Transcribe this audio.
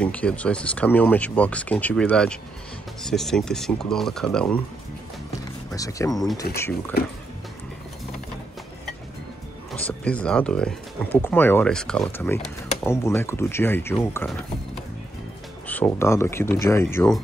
Brinquedos, olha esses caminhão Matchbox, que é antiguidade, 65 dólares cada um. Mas isso aqui é muito antigo, cara. Nossa, é pesado, velho. É um pouco maior a escala também. Olha um boneco do G.I. Joe, cara. Um soldado aqui do G.I. Joe.